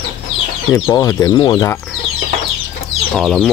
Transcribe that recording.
Nhưng bỏ để mua ra. Là mua.